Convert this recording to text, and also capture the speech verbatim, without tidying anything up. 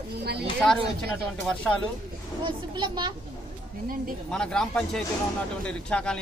ఈసారి వచ్చినటువంటి వర్షాలు మన గ్రామ పంచాయతీలో ఉన్నటువంటి రిక్షా కాలనీ.